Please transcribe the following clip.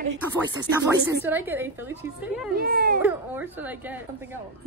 The voices, the voices. Should I get a Philly cheesesteak? Yeah. Or should I get something else?